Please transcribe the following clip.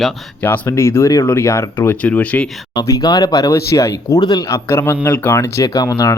ജാസ്മിന്റെ ഇതുവരെയുള്ളൊരു ക്യാരക്ടർ വെച്ച് ഒരു പക്ഷേ വികാര പരവശയായി കൂടുതൽ അക്രമങ്ങൾ കാണിച്ചേക്കാമെന്നാണ്.